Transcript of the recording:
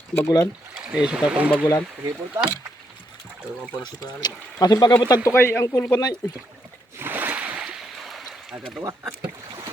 Bagulan. Eh, sa tapang bagulan. Sige, punta. Pero ang puno sa pangalan. Kasi pagabutag to kay Uncle ko na. Agatuwa.